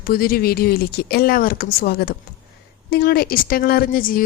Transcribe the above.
പുതിയൊരു വീഡിയോയിലേക്ക് എല്ലാവർക്കും സ്വാഗതം. നിങ്ങളുടെ ഇഷ്ടങ്ങളറിഞ്ഞ ജീവിതം.